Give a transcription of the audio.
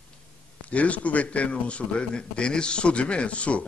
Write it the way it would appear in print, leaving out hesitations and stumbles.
Deniz kuvvetlerinin unsurları, deniz su değil mi? Su.